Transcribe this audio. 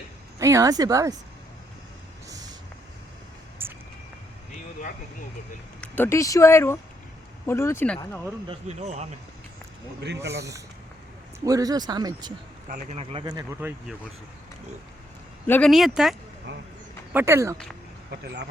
અહીંયા હશે ભાવેશ. તો ટીશ્યુ આયરો, મોઢું લૂછી નાખ. આના વરુણ ડસ્ટબિન ઓ સામે ગ્રીન કલરનું. ઓરું જો સામે જ છે. કાલે કેનાક લગન ગોઠવાઈ ગયો પડશે. લગન ઈ જ થાય. હા. પટેલનો. પટેલ.